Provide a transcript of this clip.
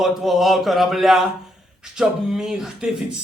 Твого корабля, щоб міг ти від.